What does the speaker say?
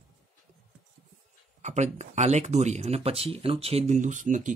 આપણે આલેખ દોરીએ અને પછી એનું છેદ બિંદુ નક્કી.